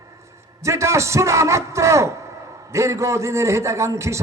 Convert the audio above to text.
যেটা শোনা মাত্র দীর্ঘদিনের হিতাকাঙ্ক্ষী।